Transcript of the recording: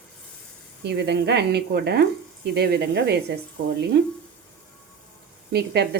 ఈ విధంగా అన్నీ కూడా ఇదే విధంగా వేసేసుకోవాలి. మీకు పెద్ద